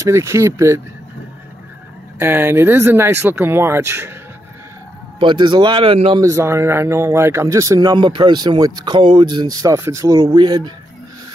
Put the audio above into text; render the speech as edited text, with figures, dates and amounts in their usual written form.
Me to keep it, and it is a nice looking watch, but there's a lot of numbers on it I don't like. I'm just a number person with codes and stuff. It's a little weird.